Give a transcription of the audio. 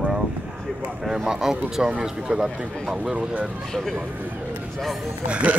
Around. And my uncle told me it's because I think with my little head instead of my big head.